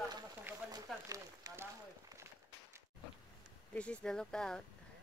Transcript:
This is the lookout.